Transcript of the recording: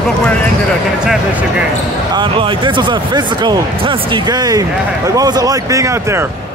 Look where it ended up in the championship game. And like, this was a physical, testy game. Yeah. Like, what was it like being out there?